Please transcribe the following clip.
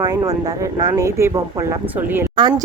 வாங்கின்னு வந்தார். நான் நெய் தீபம் போடலான்னு சொல்லி 5.